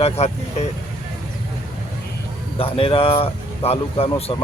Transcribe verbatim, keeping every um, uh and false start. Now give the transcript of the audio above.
ખાતે ધાનેરા તાલુકાનો સમાજ.